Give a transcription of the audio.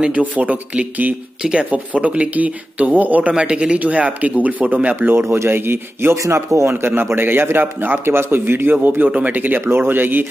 जो photo click की, ठीक है, फोटो क्लिक की तो वो ऑटोमेटिकली जो है आपके गूगल फोटो में अपलोड हो जाएगी। ये ऑप्शन आपको ऑन करना पड़ेगा। या फिर आपके पास कोई वीडियो है वो भी ऑटोमेटिकली अपलोड हो जाएगी।